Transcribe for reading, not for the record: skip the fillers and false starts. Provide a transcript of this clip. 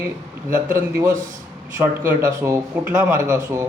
रात्रंदिवस शॉर्टकट असो, कुठला मार्ग असो.